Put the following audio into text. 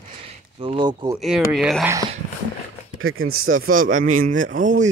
the local area picking stuff up. I mean, they're always